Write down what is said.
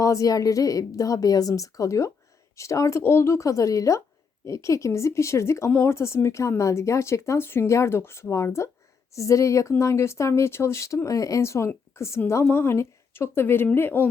Bazı yerleri daha beyazımsı kalıyor. İşte artık olduğu kadarıyla kekimizi pişirdik ama ortası mükemmeldi. Gerçekten sünger dokusu vardı. Sizlere yakından göstermeye çalıştım en son kısımda ama hani çok da verimli olmadı.